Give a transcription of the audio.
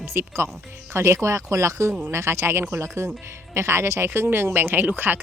30 กล่อง เขาเรียกว่าคนละครึ่งนะคะ ใช้กันคนละครึ่งแม่ค้าจะใช้ครึ่งหนึ่งแบ่งให้ลูกค้า